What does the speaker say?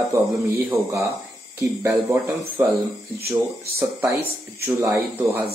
problem ये होगा कि bell bottom film जो 27 जुलाई